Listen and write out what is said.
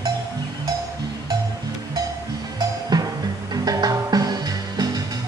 (no speech)